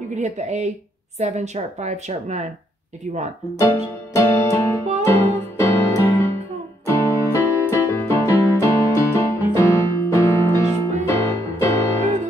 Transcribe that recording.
You could hit the A, 7, sharp 5, sharp 9 if you want.